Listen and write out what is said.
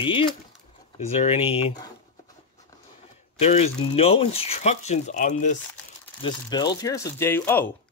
Is there any... There is no instructions on this build here. So day... Oh.